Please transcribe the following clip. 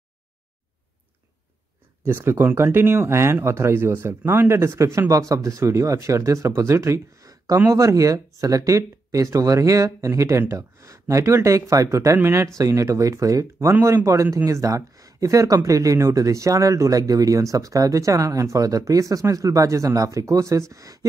Just click on continue and authorize yourself. Now in the description box of this video, I've shared this repository. Come over here, select it, paste over here and hit enter. Now it will take 5 to 10 minutes, so you need to wait for it. One more important thing is that if you are completely new to this channel, do like the video and subscribe the channel, and for other pre-assessment skill badges and lab free courses, you